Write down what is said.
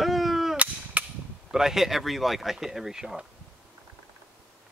But I hit every shot.